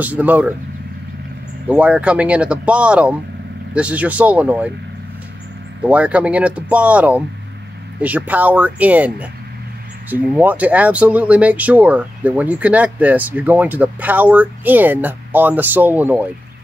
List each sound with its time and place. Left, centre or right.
0.0 s speech: centre
1.7 s speech: centre
5.9 s speech: centre